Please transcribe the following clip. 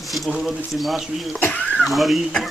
Богородиці нашої Марії.